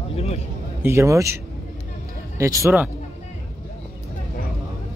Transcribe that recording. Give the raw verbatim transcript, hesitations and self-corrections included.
Yigirma uch. Yigirma uch. Nechi so'ra?